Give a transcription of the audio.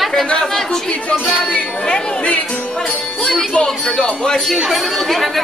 Che andrà su tutti i giornali lì sul ponte dopo, 5 minuti.